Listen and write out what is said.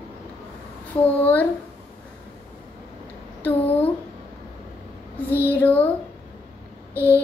4 2 0 8.